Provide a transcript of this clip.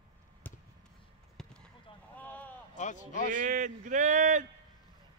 Green, green.